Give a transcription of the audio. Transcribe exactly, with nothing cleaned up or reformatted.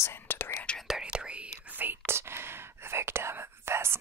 three hundred thirty-three feet. The victim, Vesna.